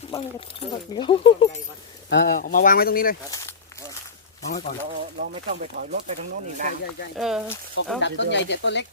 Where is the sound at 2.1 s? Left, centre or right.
Left.